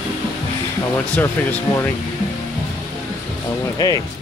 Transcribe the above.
I went surfing this morning. I went, hey.